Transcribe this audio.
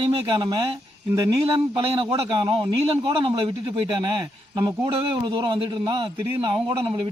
காணாம இந்த நீலன் பழையனை கூட காணோம். நீலன் கூட நம்மளை விட்டுட்டு போயிட்டானே, நம்ம கூடவே இவ்வளோ தூரம் வந்துட்டு இருந்தான், திடீர்னு அவங்க கூட நம்மளை.